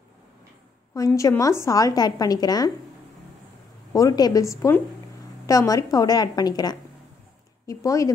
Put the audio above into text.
கொஞ்சமாக salt add பண்ணிக்கிறேன். 1 table spoon turmeric powder add பண்ணிக்கிறேன். இப்போது இது